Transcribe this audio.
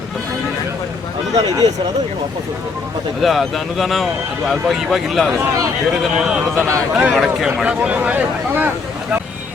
ಅನುದಾನ ಇದೆಯಾ ಸರ್? ಅದು ಏನು ವಾಪಸ್ ಹೋಗಿದೆ 75? ಅದು ಅನುದಾನ ಅದು ಅವಾಗ ಇವಾಗ ಇಲ್ಲ. ಅದು ಬೇರೆದನ್ನು ಅನುದಾನ ಹಾಕಿ ಮಾಡೋಕ್ಕೆ ಮಾಡಿದ್ದೀವಿ.